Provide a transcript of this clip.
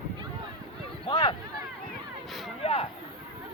Марк! Илья!